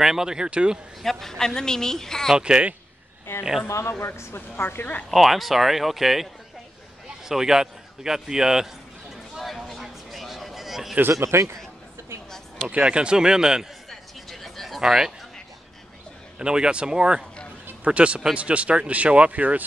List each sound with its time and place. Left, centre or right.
0.0 s a man's voice: centre
1.0 s a woman's voice: centre
2.3 s a man's voice: centre
3.3 s a man's voice: left
3.6 s a woman's voice: left
5.1 s speech: centre
7.2 s a man's voice: centre
9.1 s a sound: centre
11.1 s speech: right
12.5 s a man's voice: right
13.8 s a sound: centre
14.8 s a man's voice: centre
16.3 s a man's voice: centre